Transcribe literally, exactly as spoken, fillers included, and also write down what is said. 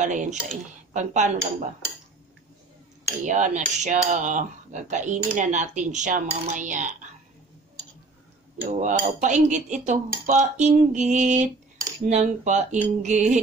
Pala yan siya eh. Pang paano lang ba? Ayan na siya. Kakainin na natin siya mamaya. Wow. Painggit ito. Painggit ng painggit.